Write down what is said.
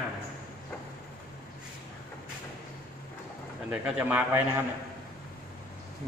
เด็กก็จะ mark ไว้นะครับเนี่ย